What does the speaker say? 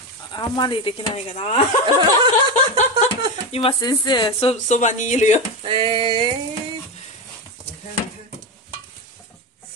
あんまりできないかな。今先生そばにいるよ。哎，你看，你看。